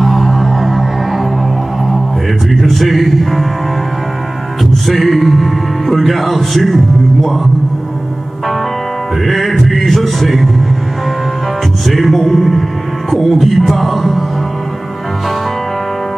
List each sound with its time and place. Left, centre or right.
0.0 s music: centre
2.5 s speech: centre
4.8 s speech: centre
9.2 s music: centre
11.8 s music: centre